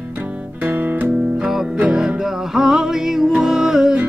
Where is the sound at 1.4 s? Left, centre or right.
Centre.